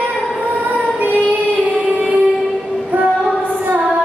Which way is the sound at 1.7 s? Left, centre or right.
Right.